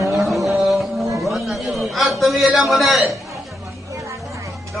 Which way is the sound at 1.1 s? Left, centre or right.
Right.